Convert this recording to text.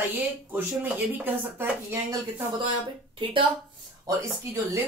ये क्वेश्चन में ये भी कह सकता है कि ये एंगल कितना बताओ यहाँ पे, थीटा, और इसकी जो लेंथ।